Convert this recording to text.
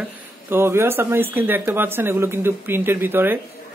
তো ভিউয়ার্স, আপনার স্ক্রিন দেখতে পাচ্ছেন এগুলো কিন্তু প্রিন্টের ভিতরে।